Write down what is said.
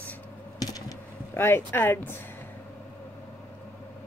Right, and.